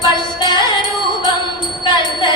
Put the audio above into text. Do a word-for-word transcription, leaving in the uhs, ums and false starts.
സ്പഷ്ടരൂപം കണ്ട.